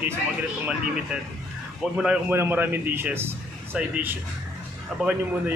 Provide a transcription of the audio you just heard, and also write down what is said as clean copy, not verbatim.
Guys, yung mga ganitong unlimited. Huwag muna kayo kumuha ng maraming dishes, side dish. Abangan nyo muna.